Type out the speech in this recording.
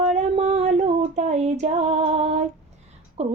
પળમાં લૂંટાઈ જાય.